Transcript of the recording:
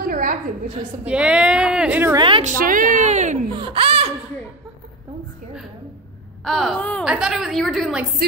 Interacted, which was something. Yeah, interaction. Ah! Don't scare them. Oh, I thought it was you were doing like.